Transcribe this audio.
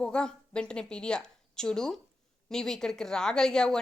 పోగా వెంటనే పీలియా, చూడు నీవు ఇక్కడికి రాగలిగావు.